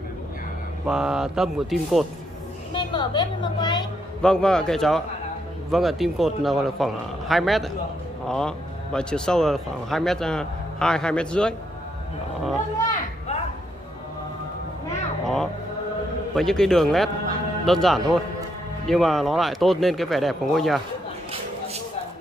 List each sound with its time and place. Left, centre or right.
0.8 s a man's voice: centre
2.7 s a woman's voice: centre
4.2 s a man's voice: centre
15.2 s music: centre
16.3 s a man's voice: centre